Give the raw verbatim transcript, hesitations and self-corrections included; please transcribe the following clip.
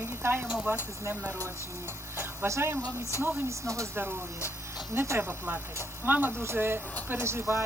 Вітаємо вас із днем народження. Бажаємо вам міцного, міцного здоров'я. Не треба плакати. Мама дуже переживає.